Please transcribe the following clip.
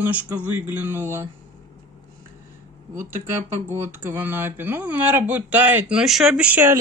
Солнышко выглянуло. Вот такая погодка в Анапе. Ну, наверное, будет таять. Но еще обещали.